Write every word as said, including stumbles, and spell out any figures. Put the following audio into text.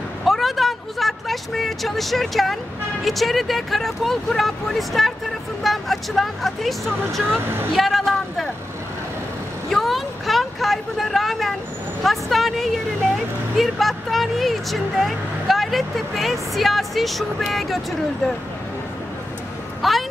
Oradan uzaklaşmaya çalışırken içeride karakol kuran polisler tarafından açılan ateş sonucu yaralandı. Yoğun kan kaybına rağmen hastane yerine bir battaniye içinde Gayrettepe siyasi şubeye götürüldü. Aynı